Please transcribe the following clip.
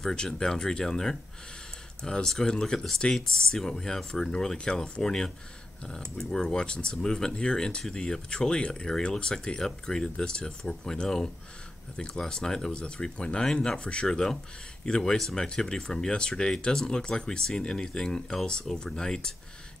Convergent boundary down there. Let's go ahead and look at the states, see what we have for Northern California. We were watching some movement here into the Petrolia area. Looks like they upgraded this to a 4.0. I think last night that was a 3.9. Not for sure though. Either way, some activity from yesterday. Doesn't look like we've seen anything else overnight.